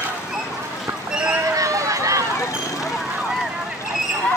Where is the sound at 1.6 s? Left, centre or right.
Right.